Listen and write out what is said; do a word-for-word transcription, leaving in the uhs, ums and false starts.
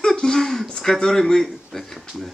С которой мы... Так, да.